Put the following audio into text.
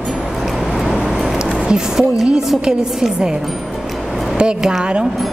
E foi isso que eles fizeram. Pegaram.